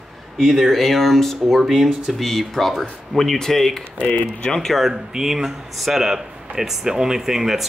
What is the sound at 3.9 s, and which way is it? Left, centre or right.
Speech, left.